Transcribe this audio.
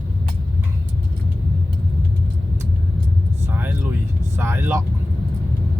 สายลุยสายเลาะ